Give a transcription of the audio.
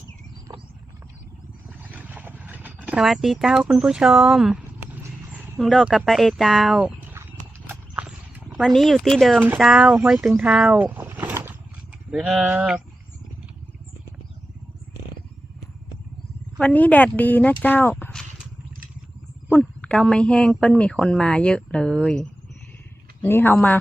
สวัสดีเจ้าคุณผู้ชม ลุงโดกับป้าเอเจ้า วันนี้อยู่ตี้เดิมเจ้า ห้วยตึงเฒ่า สวัสดีครับ วันนี้แดดดีนะเจ้า ปุ้น เก๊าไม้แห้งเปิ้นมีคนมาเยอะเลย วันนี้เฮามา